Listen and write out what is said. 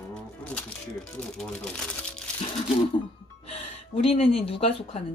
그런 거 좋지. 그런 거 좋아한다고. 우리는 이 누가 속하는?